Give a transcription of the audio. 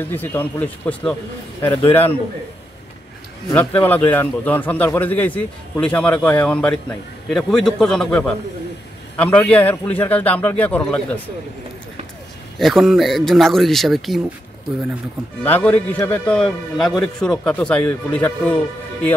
দিছি, তখন পুলিশ কইছিল এরা দইরা আনবো, রাত্রেবেলা দইরা আনবো। যখন সন্ধ্যার পরে জিগাইছি, পুলিশ আমার কয় এখন বাড়িত নাই। তো এটা খুবই দুঃখজনক ব্যাপার। আমরা গিয়া হের পুলিশের কাছে আমরা গিয়া করণ লাগতেছে। এখন একজন নাগরিক হিসাবে কি বলবেন আপনি? কোন নাগরিক হিসাবে তো নাগরিক সুরক্ষা তো চাই, ওই পুলিশ একটু।